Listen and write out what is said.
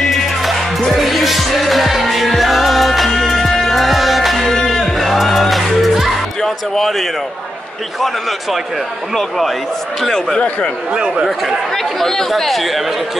Baby, you should let me love you, love you, love you. Deontay Wilder, you know. He kind of looks like it. I'm not gonna lie, he's a little bit. You reckon? A little bit. You reckon? I reckon a little bit. Look how cute Emma's looking.